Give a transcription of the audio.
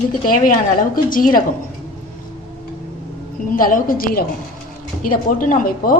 இதுக்கு தேவையான அளவுக்கு ஜீரகம், இந்த அளவுக்கு ஜீரகம் இதை போட்டு நம்ம இப்போது.